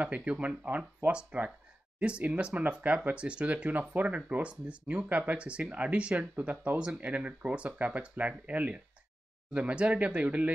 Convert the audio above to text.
Of equipment on fast track. This investment of capex is to the tune of 400 crores. This new capex is in addition to the 1800 crores of capex planned earlier. So the majority of the